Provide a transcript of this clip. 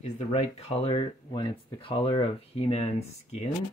Is the right color when it's the color of He-Man's skin?